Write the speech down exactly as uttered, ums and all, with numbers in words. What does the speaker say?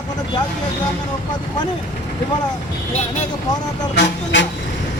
జాతీయ గ్రామీణ ఉపాధి పని ఇవాళ అనేక పోరాటాలు ఫలితంగా.